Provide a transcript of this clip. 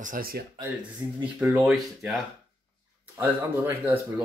Das heißt hier alt, sie sind nicht beleuchtet, ja. Alles andere mache ich da ist beleuchtet.